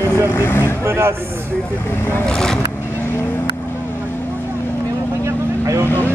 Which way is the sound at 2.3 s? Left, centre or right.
Centre.